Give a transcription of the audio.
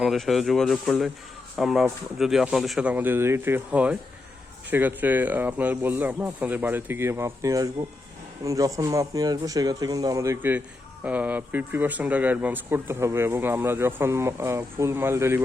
আমাদের সাথে যোগাযোগ করলে আমরা যদি আপনাদের সাথে আমাদের রেটে হয়, সেক্ষেত্রে আপনারা বললে আমরা আপনাদের বাড়িতে গিয়ে মাপ নিয়ে আসবো। এবং যখন মাপ নিয়ে আসবো সেক্ষেত্রে কিন্তু আমাদেরকে 50% টাকা অ্যাডভান্স করতে হবে। এবং আমরা যখন ফুল মাল ডেলিভারি।